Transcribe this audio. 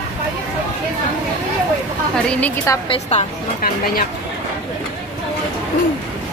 Hari ini kita pesta makan banyak.